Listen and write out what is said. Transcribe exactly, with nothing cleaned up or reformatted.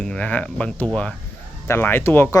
นะฮะบางตัว แต่หลายตัวก็